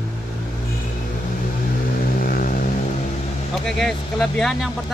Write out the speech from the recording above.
Oke guys, kelebihan yang pertama.